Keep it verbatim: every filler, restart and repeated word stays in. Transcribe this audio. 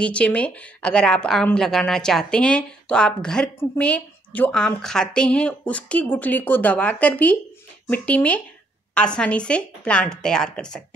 बगीचे में अगर आप आम लगाना चाहते हैं तो आप घर में जो आम खाते हैं उसकी गुठली को दबाकर भी मिट्टी में आसानी से प्लांट तैयार कर सकते हैं।